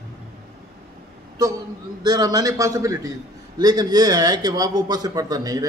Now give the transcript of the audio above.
तो there are many possibilities, लेकिन ये है कि वह वो पस पर्दा नहीं रहे।